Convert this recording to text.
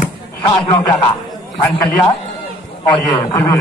7 Nokia का fund कर लिया और ये फिर भी।